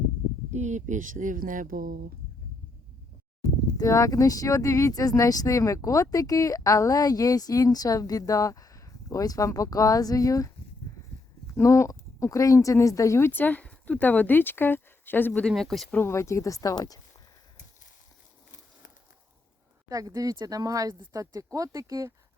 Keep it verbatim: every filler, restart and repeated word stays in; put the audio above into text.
І пішли в небо. Так, ну що, дивіться, знайшли ми котики, але є інша біда. Ось вам показую. Ну, українці не здаються. Тут водичка. Зараз будемо якось пробувати їх доставати. Так, дивіться, намагаюсь достати котики.